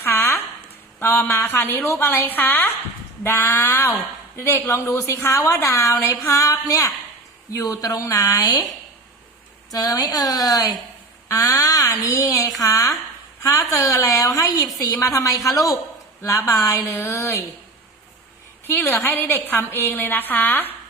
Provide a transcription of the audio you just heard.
คะ ต่อมาค่ะนี่รูปอะไรคะ ดาว เด็กๆลองดูสิคะว่าดาวในภาพเนี่ย อยู่ตรงไหน เจอไหมเอ่ย นี่ไงคะ ถ้าเจอแล้วให้หยิบสีมาทำไมคะลูก ระบายเลย ที่เหลือให้เด็กๆทำเองเลยนะคะ